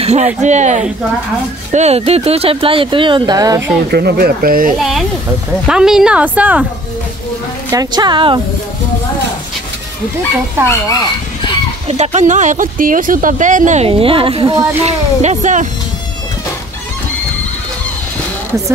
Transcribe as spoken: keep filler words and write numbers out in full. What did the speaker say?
Chưa. Tôi tôi tôi chơi play tôi dùng đó. Cho nó bé bé. Lăng mi nó sao? Chẳng sao. Tôi có tao à. Ta có nói có tiêu số tao bé nữa nha. Đã sao?